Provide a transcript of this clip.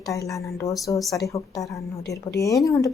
ಇಲ್ಲ, ನನ್ನ ಡೋಸು ಸರಿ ಹೋಗ್ತಾರ ಅನ್ನೋದಿರ್ಬೋದು, ಏನೇ ಒಂದು.